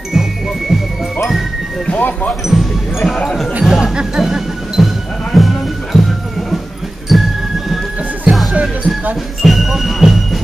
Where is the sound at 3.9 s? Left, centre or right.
Centre.